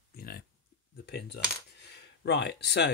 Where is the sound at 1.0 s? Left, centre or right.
Left.